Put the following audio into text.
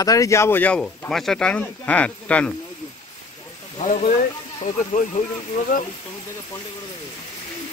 তাড়াতাড়ি যাবো যাবো, মাছটা টানুন। হ্যাঁ টানুন ভালো করে।